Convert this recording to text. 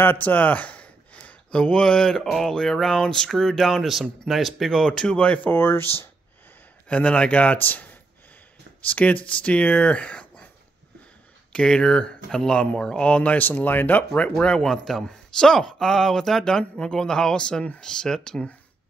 Got the wood all the way around, screwed down to some nice big old 2x4s. And then I got skid steer, gator, and lawnmower all nice and lined up right where I want them. So with that done, I'm gonna go in the house and sit and